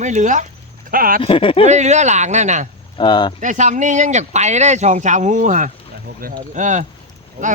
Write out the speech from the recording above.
ไม่เหลือ ขาด ไม่เหลือหลางนั่นน่ะ แต่ซ้ำนี่ยังอยากไปได้สองสามหูฮะ เออ.